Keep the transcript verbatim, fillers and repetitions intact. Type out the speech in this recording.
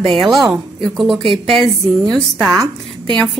Bela, ó, eu coloquei pezinhos, tá? Tem a